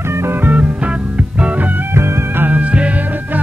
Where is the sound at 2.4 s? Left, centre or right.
Right.